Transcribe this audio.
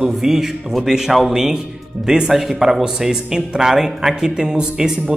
Do vídeo, eu vou deixar o link desse site aqui para vocês entrarem. Aqui temos esse botão.